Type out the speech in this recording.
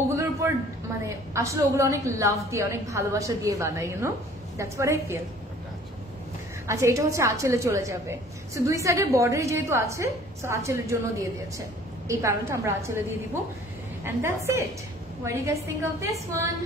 ওগুলোর উপর মানে আসলে ওগুলো অনেক লাভ দিয়ে, অনেক ভালোবাসা দিয়ে বানাই, that's what I feel. আচ্ছা, এটা হচ্ছে আঁচলে চলে যাবে। সো দুই সাইডের বর্ডার যেহেতু আছে, সো আঁচলের জন্য দিয়ে দিয়েছে। এই প্যানেলটা আমরা আঁচলে দিয়ে দিব and that's it. What do you guys think of this one?